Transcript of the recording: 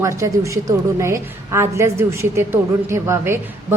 सोमवारच्या दिवशी तोडू नये, आदल्याच दिवशी ते तोडून ठेवावे.